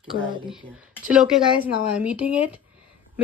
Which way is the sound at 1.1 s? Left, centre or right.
Centre.